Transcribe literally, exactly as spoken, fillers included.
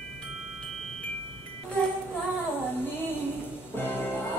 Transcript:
That I need.